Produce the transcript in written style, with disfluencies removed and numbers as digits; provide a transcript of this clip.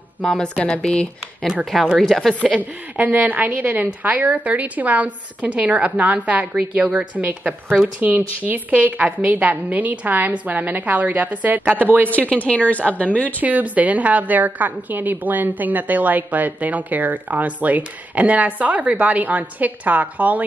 Mama's gonna be in her calorie deficit. And then I need an entire 32-ounce container of non-fat Greek yogurt to make the protein cheesecake. I've made that many times when I'm in a calorie deficit. Got the boys 2 containers of the MooTubes. They didn't have their cotton candy blend thing that they like, but they don't care, honestly. And then I saw everybody on TikTok hauling